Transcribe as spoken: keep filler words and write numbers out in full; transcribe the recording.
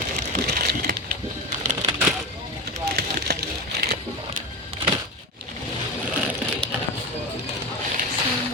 So,